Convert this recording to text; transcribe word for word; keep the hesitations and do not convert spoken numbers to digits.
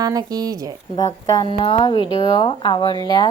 की जय. भक्तांनो, व्हिडिओ आवडल्यास.